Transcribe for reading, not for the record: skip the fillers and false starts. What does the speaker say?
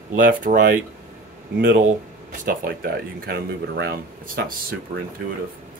Left, right, middle, stuff like that. You can kind of move it around. It's not super intuitive.